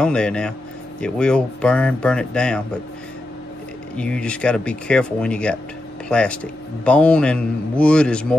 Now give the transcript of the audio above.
On there now, it will burn it down, but you just got to be careful when you got plastic. Bone and wood is more.